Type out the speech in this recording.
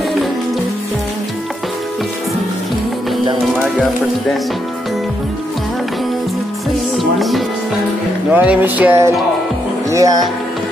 Magandang umaga, President. Morning, Michelle. Yeah.